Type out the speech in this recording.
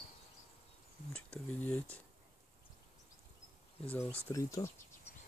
Či to vidieť. Nezaostrí to.